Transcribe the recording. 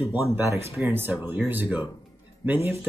One bad experience several years ago. Many of the